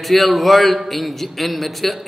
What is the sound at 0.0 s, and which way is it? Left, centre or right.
A man's voice, centre.